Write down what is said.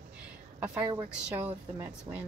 A fireworks show if the Mets win.